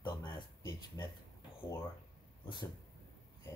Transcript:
Dumbass bitch meth whore. Listen. Okay?